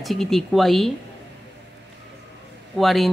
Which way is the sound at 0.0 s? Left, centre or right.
Centre.